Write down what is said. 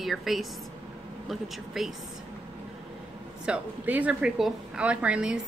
Your face. Look at your face. So these are pretty cool. I like wearing these.